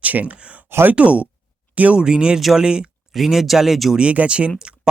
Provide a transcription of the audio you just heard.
হয়তো কেউ ঋণের জালে জড়িয়ে গেছেন।